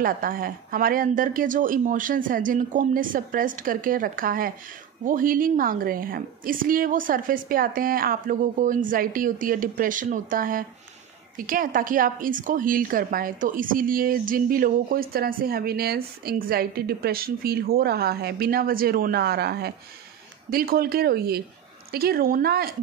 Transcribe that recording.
लाता है। हमारे अंदर के जो इमोशंस हैं जिनको हमने सप्रेस्ड करके रखा है वो हीलिंग मांग रहे हैं, इसलिए वो सरफेस पे आते हैं। आप लोगों को एंग्जाइटी होती है, डिप्रेशन होता है, ठीक है, ताकि आप इसको हील कर पाएँ। तो इसीलिए जिन भी लोगों को इस तरह से heaviness, anxiety, depression feel हो रहा है, बिना वजह रोना आ रहा है, दिल खोल के रोइए। देखिए रोना।